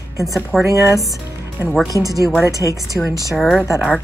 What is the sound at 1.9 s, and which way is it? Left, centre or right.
Speech, right.